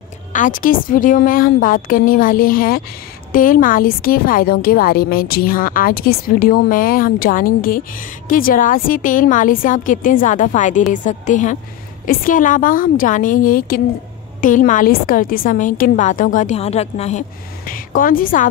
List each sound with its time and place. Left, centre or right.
0.3 s a woman's voice: left